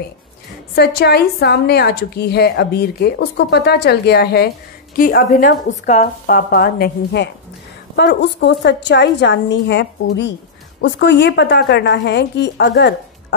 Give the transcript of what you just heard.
सच्चाई सामने आ चुकी है अबीर के। उसको पता चल गया है कि अभिनव उसका पापा नहीं है, पर उसको सच्चाई जाननी है पूरी। उसको ये पता करना है कि अगर